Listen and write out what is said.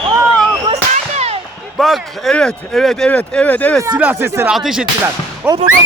Bak evet, silah sesleri, ateş ettiler. Hop hop hop.